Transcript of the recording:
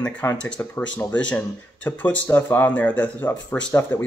In the context of personal vision, to put stuff on there that for stuff that we